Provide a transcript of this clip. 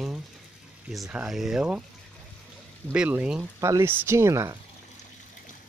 Israel, Belém, Palestina.